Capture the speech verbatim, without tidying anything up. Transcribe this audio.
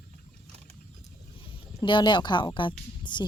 เดี๋ยวแล้วข้าวก็สิ